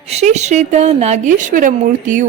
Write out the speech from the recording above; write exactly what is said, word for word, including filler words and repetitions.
ಶ್ರೀ ಕ್ಷೇತ್ರ ನಾಗೇಶ್ವರ ಮೂರ್ತಿಯು.